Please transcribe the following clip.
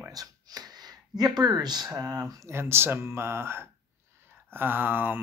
Yippers and some.